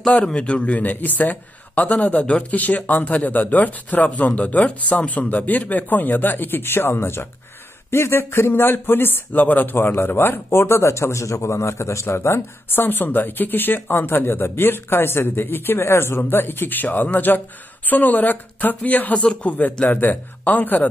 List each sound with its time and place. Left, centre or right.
0.1 s a man's voice: left